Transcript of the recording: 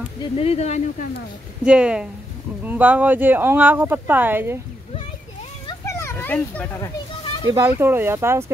जे नरी दवाई काम आवत। जे बागो जे ओंगा को पत्ता है, ये बाल तोड़ हो जाता है उसके।